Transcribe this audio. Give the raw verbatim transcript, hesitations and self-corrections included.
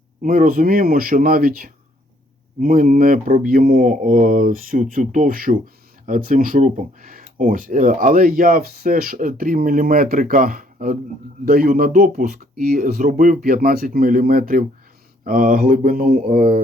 Ми розуміємо, що навіть ми не проб'ємо всю цю товщу цим шурупом. Ось, але я все ж три міліметри даю на допуск і зробив п'ятнадцять міліметрів глибину.